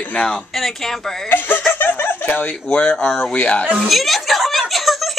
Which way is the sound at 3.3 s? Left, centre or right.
Left.